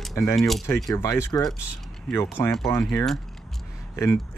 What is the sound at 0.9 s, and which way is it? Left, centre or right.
Speech, left.